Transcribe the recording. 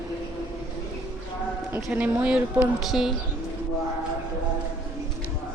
এখানে ময়ূরপঙ্খী।